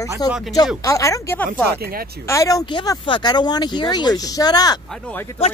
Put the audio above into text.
I'm talking to you. I don't give a fuck. I'm talking at you. I don't give a fuck. I don't want to hear you. Shut up. I know. I get the